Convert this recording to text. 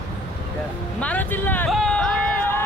মারো চিল্লা।